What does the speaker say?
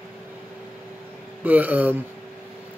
But